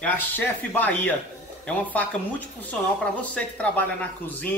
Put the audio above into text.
É a Chef Bahia. É uma faca multifuncional para você que trabalha na cozinha.